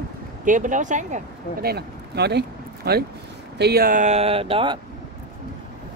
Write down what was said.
Kia bên đó sáng kìa, ở đây nè, ngồi đi, ngồi đi. Thì đó.